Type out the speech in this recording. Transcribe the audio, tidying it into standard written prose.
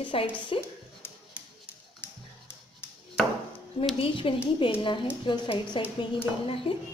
Side से हमें बीच में नहीं बेलना है, केवल साइड साइड में ही बेलना है।